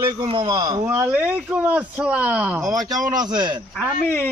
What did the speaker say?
আলাইকুম মামা। ওয়ালাইকুম আসসালাম। মামা কেমন আছেন? আমি।